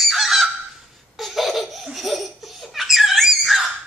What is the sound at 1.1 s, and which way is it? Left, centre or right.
Laughter, centre.